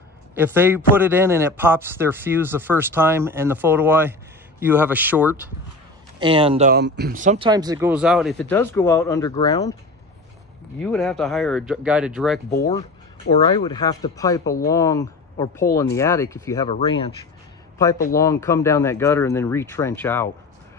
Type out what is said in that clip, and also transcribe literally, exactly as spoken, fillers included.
If they put it in and it pops their fuse the first time and the photo eye, you have a short. And um, sometimes it goes out. If it does go out underground, you would have to hire a guy to direct bore, or I would have to pipe along or pull in the attic if you have a ranch, pipe along, come down that gutter and then retrench out.